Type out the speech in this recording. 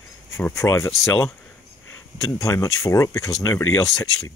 from a private seller. Didn't pay much for it because nobody else actually